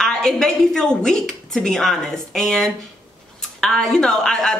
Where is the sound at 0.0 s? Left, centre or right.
Centre.